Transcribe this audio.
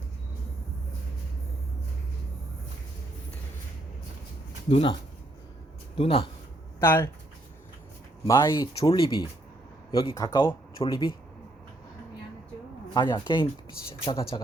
누나, 누나, 딸, my 졸리비. 여기 가까워? 졸리비? 아니야, 게임 잠깐 잠깐.